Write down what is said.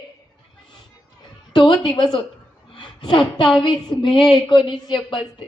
तो दिवस होता 27 मे 1935.